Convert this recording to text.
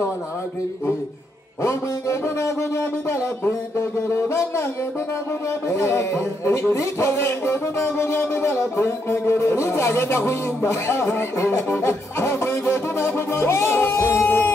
Wano abantu ebigo. Omwenge tunagunywa mitala kwendegere, bannange tunagunywa mitala kwendegere. Omwenge tunagunywa mitala kwendegere. Rita agenda kuyimba. Omwenge tunagunywa mitala.